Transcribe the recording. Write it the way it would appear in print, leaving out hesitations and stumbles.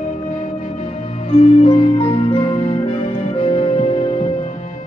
(no speech)